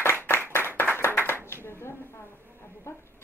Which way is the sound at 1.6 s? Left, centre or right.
Left.